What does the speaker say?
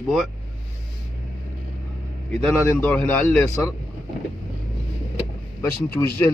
الأسبوع. إذا غادي ندور هنا على اليسار باش نتوجه.